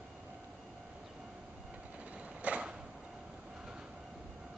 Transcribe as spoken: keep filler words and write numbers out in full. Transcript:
(no speech)